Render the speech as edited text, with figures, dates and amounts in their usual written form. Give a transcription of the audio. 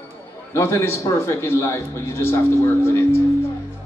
Nothing is perfect in life, but you just have to work with it.